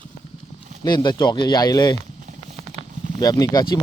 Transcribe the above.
เล่นแต่จอกใหญ่ๆเลย แบบนี้ก็ชิบ